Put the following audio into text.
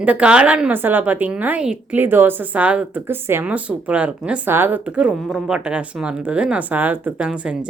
இந்த காளான் மசாலா பார்த்திங்கன்னா இட்லி தோசை சாதத்துக்கு செம சூப்பராக இருக்குங்க. சாதத்துக்கு ரொம்ப ரொம்ப அட்டகாசமாக இருந்தது. நான் சாதத்துக்கு தாங்க செஞ்சேன்.